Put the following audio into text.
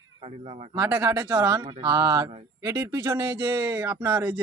খালি লালা। মাঠে ঘাটে চড়ান। মাঠে ঘাটে আর চড়াই। এটির পিছনে যে আপনার এই যে।